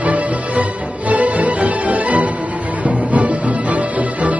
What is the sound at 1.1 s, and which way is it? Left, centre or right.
Music, right.